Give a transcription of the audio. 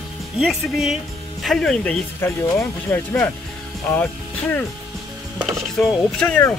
EXB 탈리온입니다. EXB 탈리온 보시면 알겠지만 full 시켜서 옵션이라는.